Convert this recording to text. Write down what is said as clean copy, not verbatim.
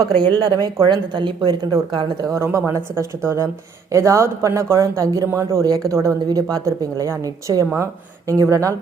பார்க்குற எல்லாருமே குழந்தை தள்ளி போயிருக்குன்ற ஒரு காரணத்துக்காக ரொம்ப மனசு கஷ்டத்தோட ஏதாவது பண்ண குழந்தை தங்கிருமான்ற ஒரு ஏக்கத்தோட வந்து வீடியோ பார்த்துருப்பீங்க இல்லையா? நிச்சயமாக நீங்கள் இவ்வளோ நாள்.